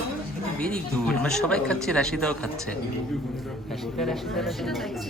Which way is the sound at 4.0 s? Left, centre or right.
Centre.